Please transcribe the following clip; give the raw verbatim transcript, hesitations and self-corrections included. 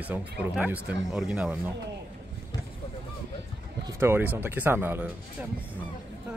Są w porównaniu z tym oryginałem, no. Znaczy w teorii są takie same, ale no.